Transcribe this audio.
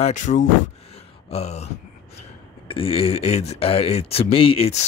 Truth. To me, it's